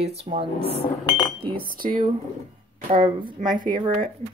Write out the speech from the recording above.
These ones, these two are my favorite.